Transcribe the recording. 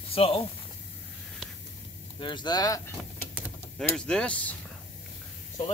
So, there's that. There's this. So